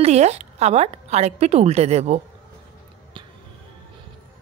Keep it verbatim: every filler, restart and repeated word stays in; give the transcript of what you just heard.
দিয়ে আবার আরেক পিঠ উল্টে দেব।